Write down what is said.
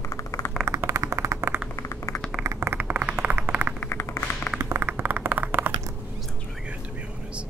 Sounds really good, to be honest.